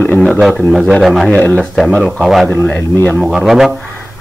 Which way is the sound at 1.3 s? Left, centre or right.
Left.